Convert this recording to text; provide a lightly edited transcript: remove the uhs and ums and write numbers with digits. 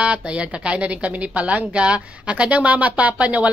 Ayan, kakain na din kami ni Palangga. Ang kanyang mama at papa niya wala.